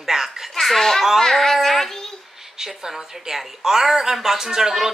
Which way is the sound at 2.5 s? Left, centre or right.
Centre.